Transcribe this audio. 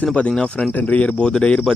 பார்த்தீங்கன்னா front and rear both tyre.